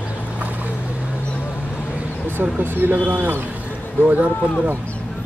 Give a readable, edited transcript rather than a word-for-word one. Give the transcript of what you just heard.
Circus भी लग रहा है यहाँ 2015।